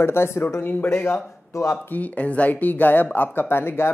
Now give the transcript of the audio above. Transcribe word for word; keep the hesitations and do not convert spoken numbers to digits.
बढ़ता है, सीरोटोनिन बढ़ेगा तो आपकी एंजाइटी गायब, आपका पैनिक गायब।